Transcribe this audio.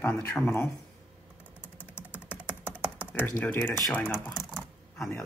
On the terminal, there's no data showing up on the other.